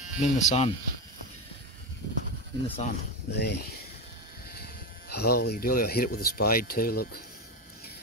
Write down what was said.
In the sun. In the sun. There. Holy dooly, I hit it with a spade too, look.